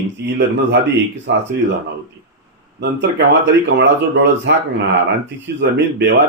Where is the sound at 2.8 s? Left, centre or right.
Right.